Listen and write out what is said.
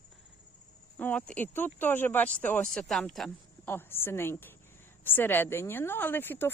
От, і тут теж, бачите, ось там, о, синенький всередині. Ну, але.